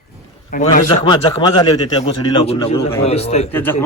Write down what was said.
आणि जखमा जखमा झाल्या होत्या त्या गोचडी लागून लागून जखमा दिसतायत. त्या जखमा.